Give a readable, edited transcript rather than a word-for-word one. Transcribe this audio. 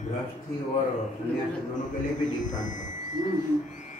गृहस्थी और सन्यासी दोनों के लिए भी दीक्षांत है।